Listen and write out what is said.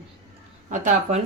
आता आपण.